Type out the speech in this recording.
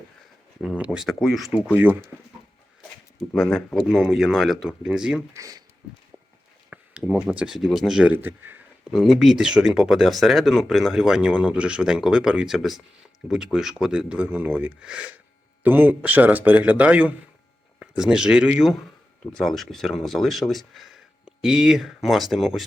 Ось такою штукою. Тут в мене в одному є налято бензин. І можна це все діло знежирити. Не бійтесь, що він попаде всередину, при нагріванні воно дуже швиденько випарується без будь-якої шкоди двигунові. Тому ще раз переглядаю, знежирюю, тут залишки все одно залишились. І мастимо ось.